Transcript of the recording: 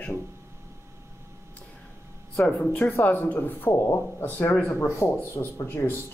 So from 2004, a series of reports was produced.